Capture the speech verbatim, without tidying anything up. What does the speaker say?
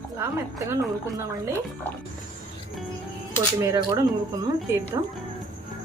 ఇలా మెత్తగా నూరుకుందామండి. కొత్తిమీర కూడా నూరుకుందాం, తీద్దాం.